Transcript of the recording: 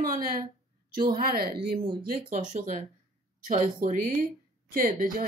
جوهر لیمو یک قاشق چایخوری که به جای.